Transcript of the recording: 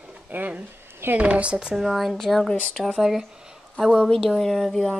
And here they are, sets in line, General Grievous Starfighter. I will be doing a review on